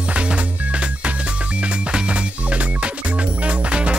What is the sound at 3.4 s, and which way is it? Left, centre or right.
Music, right.